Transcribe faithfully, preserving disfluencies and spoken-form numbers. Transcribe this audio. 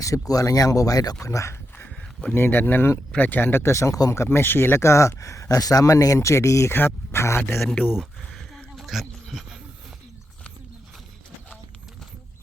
สิบกว่าแล้วยังบ่ไหวดอกเพิ่นว่า วันนี้ดังนั้นพระอาจารย์ดรสังคมกับแม่ชี แล้วก็เอ่อสามเณรเจดีย์ครับ พาเดินดู ครับ